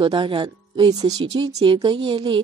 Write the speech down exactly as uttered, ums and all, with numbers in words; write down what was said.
所当然。为此，许俊杰跟叶丽。